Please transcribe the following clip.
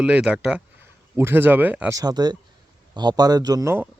এই দাগটা উঠে যাবে। আর সাথে হপারের জন্য।